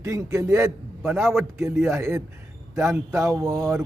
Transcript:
केली आहेत, बनावट केली आहेत, त्यांच्यावर.